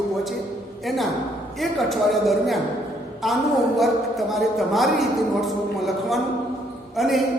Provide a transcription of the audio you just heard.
પહોંચે એના એક અઠવાડિયા દરમિયાન આનું હોમવર્ક તમારે તમારી રીતે નોટ્સબુકમાં લખવાનું અને.